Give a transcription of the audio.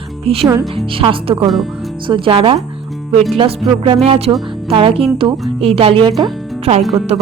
ভীষণ স্বাস্থ্যকরও। সো যারা weight loss প্রোগ্রামে আছো তারা কিন্তু এই ডালিয়াটা ট্রাই করতে পারো।